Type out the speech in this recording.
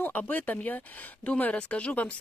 Но об этом, я думаю, расскажу вам.